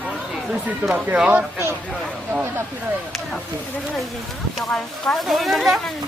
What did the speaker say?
쓸 수 있도록 할게요. 몇 개 다 필요해요. 그래서 이제 들어갈 거야?